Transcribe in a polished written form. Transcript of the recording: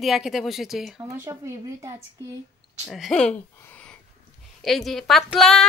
দিয়া খেতে বসেছে। আমার সব ফেভারিট আজকে। এই যে পাতলা।